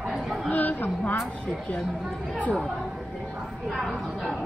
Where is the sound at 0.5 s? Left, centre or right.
Left.